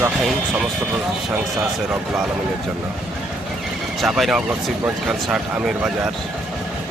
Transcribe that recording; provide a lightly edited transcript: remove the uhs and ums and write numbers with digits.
রহিম, সমস্ত প্রশংসা আছে রাব্বুল আলামিনের জন্য। চাঁপাইনবাবগঞ্জ, শিবগঞ্জ, কানসাট, আমির বাজার।